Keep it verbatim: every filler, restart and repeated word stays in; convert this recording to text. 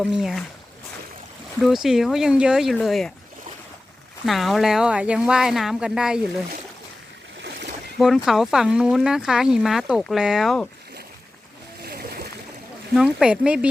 เมีย ดูสิเขายังเยอะอยู่เลยอ่ะ หนาวแล้วอ่ะ ยังว่ายน้ำกันได้อยู่เลย บนเขาฝั่งนู้นนะคะ หิมะตกแล้ว น้องเป็ดไม่บิน